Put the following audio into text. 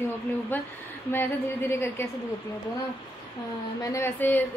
हूँ अपने ऊपर, मैं ऐसे धीरे धीरे करके ऐसे धोती हूँ। तो ना मैंने वैसे।